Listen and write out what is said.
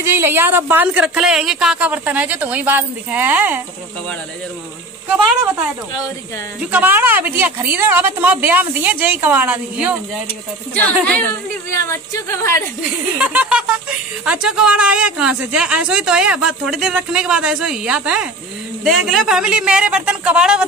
जी ले यार, अब बांध के रख ले आएंगे का का बर्तन है जो तो वही बाद में दिखाया है। कबाड़ा ले जरा मामा। कबाड़ा बताए दो। और क्या? जो कबाड़ा है बिटिया खरीदे, अब तुम्हारे ब्याह में दिए जय कबाड़ा दियो। जो है अपनी ब्याह में अच्छो कबाड़ा। अच्छा कबाड़ा आया कहाँ से? जय ऐसो ही तो है, बस थोड़ी देर रखने के बाद ऐसो ही आता है। देख लो फैमिली, मेरे बर्तन कबाड़ा।